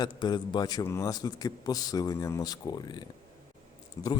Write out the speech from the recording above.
Передбачив наслідки посилення Московії. Другий.